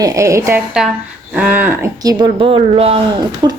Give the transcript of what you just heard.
এটা একটা কি বলবো লং।